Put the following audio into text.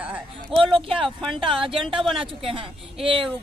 है। वो लोग क्या फंटा एजेंडा बना चुके हैं ये।